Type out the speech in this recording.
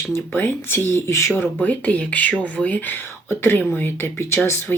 Пенсії і що робити, якщо ви отримуєте під час своєї